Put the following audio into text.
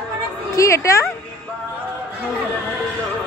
কি এটা?